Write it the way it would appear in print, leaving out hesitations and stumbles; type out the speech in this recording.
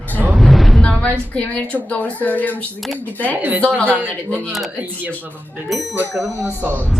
Normal kelimeleri çok doğru söylüyormuşuz gibi bir de zor Evet, bir de bunu olanları deneyelim. iyi yapalım dedik. Bakalım nasıl olacak.